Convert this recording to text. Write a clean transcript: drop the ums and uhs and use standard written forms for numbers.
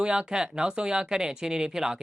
ရခက်နောက်ဆုတ်ရခက်တဲ့အခြေအနေတွေဖြစ်လာ